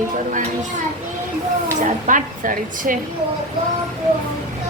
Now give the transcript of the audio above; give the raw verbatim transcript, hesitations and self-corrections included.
કરવાની. ચાર પાંચ સાડી છે.